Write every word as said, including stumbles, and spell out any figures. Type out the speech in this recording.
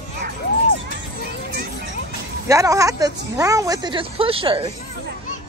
Y'all don't have to run with it, just push her.